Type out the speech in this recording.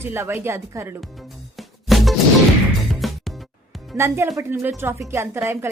జిల్లా వైద్య అధికారులు. నంద్యాల పట్టణంలో ట్రాఫిక్ కి అంతరాయం.